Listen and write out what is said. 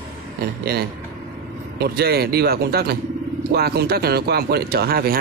Đây này, dây này. Một dây này đi vào công tắc này, qua công tắc này nó qua một con điện trở 2,2.